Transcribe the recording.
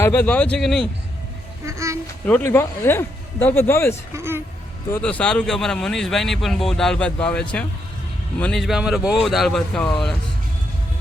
દાળ ભાત ભાવે છે કે નહીં? રોટલી ભાવ હે? દાળ ભાત ભાવે છે? તો તો સારું કે અમારા મનીષભાઈની પણ બહુ દાળ ભાત ભાવે છે. મનીષભાઈ અમારે બહુ દાળ ભાત ખાવાવાળા છે.